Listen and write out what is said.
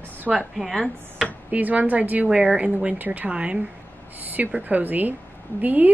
Sweatpants. These ones I do wear in the winter time. Super cozy. These